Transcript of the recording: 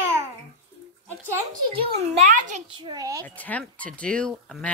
Attempt to do a magic trick. Attempt to do a magic.